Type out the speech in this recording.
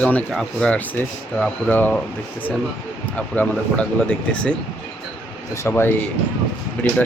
অনেক আপুরা আসছে, তো আপুরাও দেখতেছেন, আপুরা আমাদের প্রোডাক্টগুলো দেখতেছে। তো সবাই ভিডিওটা।